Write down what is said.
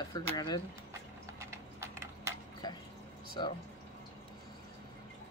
For granted. Okay, so.